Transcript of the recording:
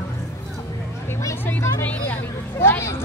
They want to show you the train, Daddy. What is